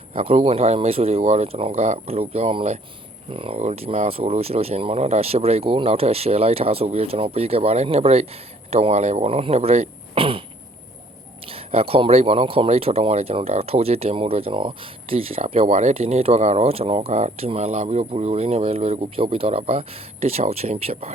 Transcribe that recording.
group ဝင်ထားတဲ့မိတ်ဆွေတွေကတော့ကျွန်တော်ကဘယ်လိုပြောရမလဲဟိုဒီမှာဆိုလို့ရှိလို့ရှိရင်ပေါ့နော်ဒါ ship break ကိုနောက်ထပ် share လိုက်ထားဆိုပြီးတော့ကျွန်တော်ပေးခဲ့ပါတယ်နှစ် break တုံးရလဲပေါ့နော်နှစ် break ခွန် break ပေါ့နော်ခွန် break ထွက်တော့ရတယ်ကျွန်တော်ဒါထိုးကြေးတင်မှုတော့ကျွန်တော်တိကျတာပြောပါတယ်ဒီနေ့အတွက်ကတော့ကျွန်တော်ကဒီမှာလာပြီးတော့ဗီဒီယိုလေးနဲ့ပဲလွယ်ကူပြောပြတော့တာပါ16ချင်းဖြစ်ပါတယ်။